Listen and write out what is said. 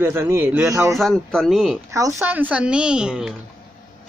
เรือซันนี่เรือเทาสั้นซันนี่ เท้าสั้นซันนี่ อืม